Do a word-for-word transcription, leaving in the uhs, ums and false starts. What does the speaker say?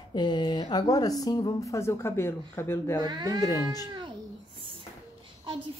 É, agora sim, vamos fazer o cabelo. O cabelo dela bem grande. Mas é.